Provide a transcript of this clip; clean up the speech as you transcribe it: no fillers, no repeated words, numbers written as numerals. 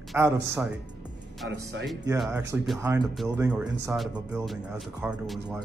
Out of sight. Out of sight? Yeah, actually behind a building or inside of a building as the car door was wide.